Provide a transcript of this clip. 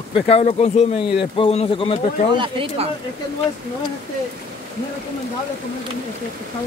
Pescado lo consumen y después uno se come el pescado. Es que no es recomendable comer este pescado.